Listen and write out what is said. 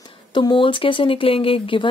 तो मोल्स कैसे निकलेंगे? गिवन।